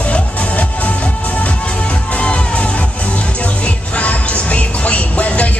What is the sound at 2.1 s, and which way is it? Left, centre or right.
Music, left.